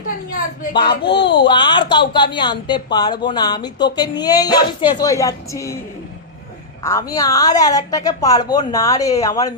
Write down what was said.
নিয়ে আসবে। বাবু, আর কাউকে আমি আনতে পারবো না, আমি তোকে নিয়েই আমি শেষ হয়ে যাচ্ছি। আমি আর একটাকে পারবো না রে আমার।